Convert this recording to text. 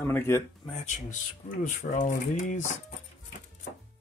I'm going to get matching screws for all of these.